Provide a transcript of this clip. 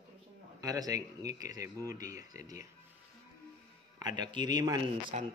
Ada saya ngikek saya Budi ya, saya dia. Ada kiriman.